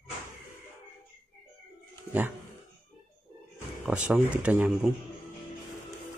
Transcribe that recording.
Ya, kosong, tidak nyambung.